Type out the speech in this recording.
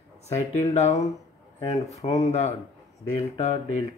Settle down and from the delta delta.